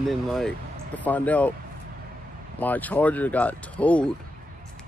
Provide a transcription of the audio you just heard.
And then like to find out my charger got towed.